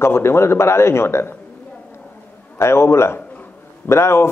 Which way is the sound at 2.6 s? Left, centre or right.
Left.